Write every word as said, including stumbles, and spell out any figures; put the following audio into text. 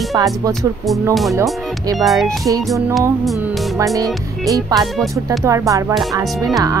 পাঁচ বছর পূর্ণ হলো। এবার সেই জন্য মানে এই পাঁচ বছরটা তো আর বারবার আসবে না।